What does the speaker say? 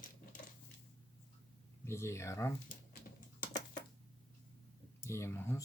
Єра. Інгус.